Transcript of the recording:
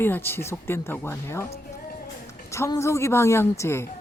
이나 지속된다고 하네요. 청소기 방향제.